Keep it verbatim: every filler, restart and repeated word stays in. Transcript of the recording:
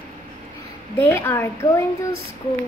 They are going to school.